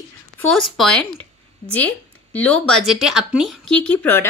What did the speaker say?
First point যে লো বাজেটে আপনি কি কি প্রোডাক্ট।